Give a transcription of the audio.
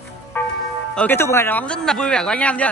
Kết thúc một ngày đá bóng rất là vui vẻ của anh em nhá.